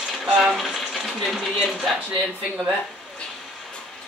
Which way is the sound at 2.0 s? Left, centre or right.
Right.